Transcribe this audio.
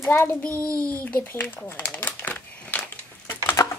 Gotta be the pink one.